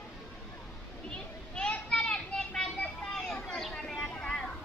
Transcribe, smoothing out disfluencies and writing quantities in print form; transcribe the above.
Én szeretnék menni, ezt nem értem.